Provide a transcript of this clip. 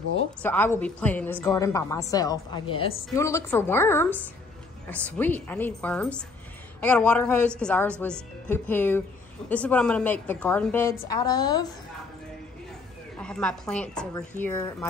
So I will be planting this garden by myself, I guess. You want to look for worms? Oh, sweet, I need worms. I got a water hose because ours was poo-poo. This is what I'm going to make the garden beds out of. I have my plants over here, my